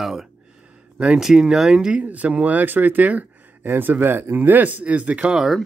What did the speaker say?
1990, some wax right there, and Savette. And this is the car.